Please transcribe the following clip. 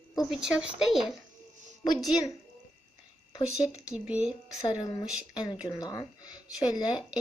Bu bir çöps değil. Bu cin. Poşet gibi sarılmış en ucundan. Şöyle.